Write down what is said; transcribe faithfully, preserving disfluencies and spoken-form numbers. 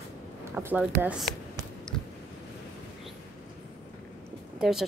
Upload this. There's a